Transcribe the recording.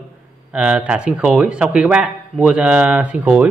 thả sinh khối sau khi các bạn mua sinh khối.